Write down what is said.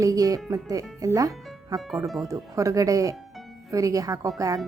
ಮತ್ತು ಎಲ್ಲ ಹಾಕ್ಕೊಡ್ಬೋದು. ಹೊರಗಡೆ ಅವರಿಗೆ ಹಾಕೋಕೆ.